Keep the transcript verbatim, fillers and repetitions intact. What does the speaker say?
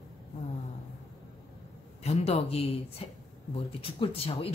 어, 변덕이 뭐 이렇게 죽을 듯이 하고.